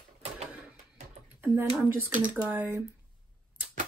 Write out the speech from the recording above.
And then I'm just going to go